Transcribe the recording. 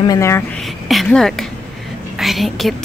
In there, and look, I didn't get